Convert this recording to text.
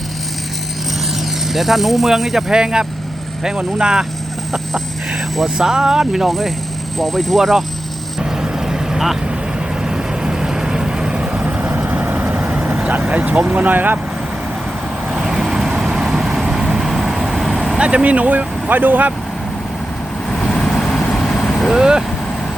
แต่ถ้าหนูเมืองนี่จะแพงครับ แพงกว่าหนูนา ว่าซานพี่น้องเอ้ยบอกไปทัวร์เนาะ อ่ะ จัดให้ชมกันหน่อยครับ น่าจะมีหนูคอยดูครับ เออ